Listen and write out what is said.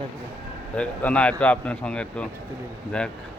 না, একটু আপনার সঙ্গে একটু যাক।